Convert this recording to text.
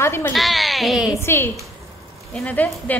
மல்லி. என்னது இது?